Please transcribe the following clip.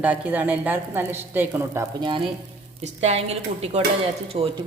ഉണ്ടാക്കിയതാണ്. എല്ലാവർക്കും നല്ല ഇഷ്ടമായിക്കണം കേട്ടോ. അപ്പോൾ ഞാൻ ഇഷ്ടമായെങ്കിൽ കൂട്ടിക്കോട്ടെ വിചാരിച്ച് ചോറ്റും.